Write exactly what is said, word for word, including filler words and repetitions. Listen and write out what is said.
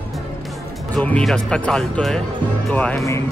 जो मी रस्ता चालतोय तो आहे मेन.